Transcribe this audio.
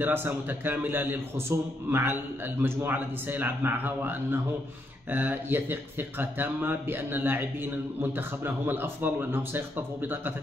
دراسة متكاملة للخصوم مع المجموعة التي سيلعب معها، وأنه يثق ثقة تامة بأن لاعبين منتخبنا هم الأفضل وأنهم سيخطفوا بطاقة.